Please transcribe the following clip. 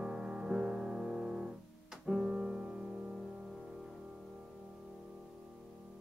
(no speech)